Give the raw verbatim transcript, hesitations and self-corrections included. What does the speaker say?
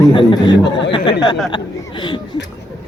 Hari.